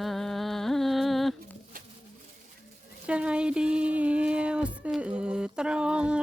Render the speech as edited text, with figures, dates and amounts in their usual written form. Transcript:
ใจเดียวซื่อตรง